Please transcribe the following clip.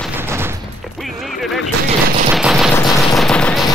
We need an engineer.